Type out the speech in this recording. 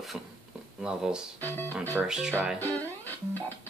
Levels on first try.